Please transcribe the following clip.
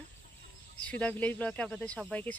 সুধা village ব্লগে আপনাদের সবাইকে।